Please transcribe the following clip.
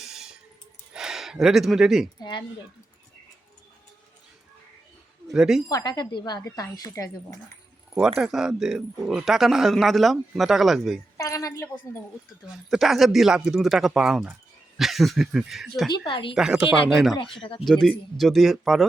Ready? তুমি ready? হ্যাঁ, আমি রেডি। রেডি? ক টাকা দেবা আগে তাই সেটা আগে বলো। ক টাকা দেবো? টাকা না না দিলাম না টাকা লাগবে? টাকা না দিলে প্রশ্ন দেবো, উত্তর দেবো না। তো টাকা দিয়ে লাভ কি? তুমি তো টাকা পাও না। যদি পারি। এর আগে টাকা তো পাও নাই না। একবার 100 টাকা যদি পেয়েছি। যদি পারো।